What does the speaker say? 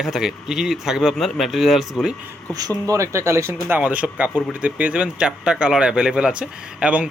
থাকে কী কী থাকবে আপনার ম্যাটেরিয়ালসগুলি। খুব সুন্দর একটা কালেকশন কিন্তু আমাদের সব কাপড় বিডিতে পেয়ে যাবেন। চারটা কালার অ্যাভেলেবেল আছে এবং।